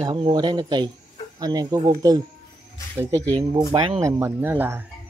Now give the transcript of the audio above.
Không mua thấy nó kỳ, anh em cứ vô tư. Vì cái chuyện buôn bán này mình là.